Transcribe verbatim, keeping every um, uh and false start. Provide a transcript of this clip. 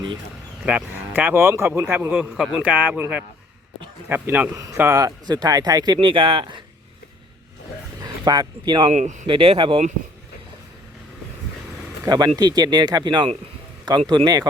นี้ครับ ครับครับผมขอบคุณครับคุณครูขอบคุณครับขอบคุณครับ ครับพี่น้องก็สุดท้ายท้ายคลิปนี้ก็ ฝากพี่น้องเด้อๆครับผม ก็วันที่เจ็ดนี้ครับพี่น้องกองทุนแม่ของ